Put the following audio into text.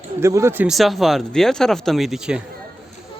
Bir de burada timsah vardı. Diğer tarafta mıydı ki?